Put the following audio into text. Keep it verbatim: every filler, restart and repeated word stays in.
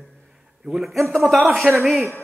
يقول لك انت ما تعرفش أنا مين.